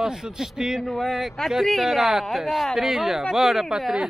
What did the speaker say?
Nosso destino é Cataratas. Trilha, bora para a trilha.